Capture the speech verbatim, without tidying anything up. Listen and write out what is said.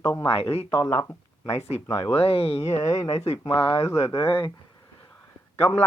ต้มใหม่เอ้ยตอนรับนายสิบหน่อยเว้ยเฮ้ยนายสิบมาเสร็จเอ้ย กำลัง